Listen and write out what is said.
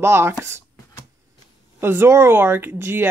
Box, a Zoroark GX.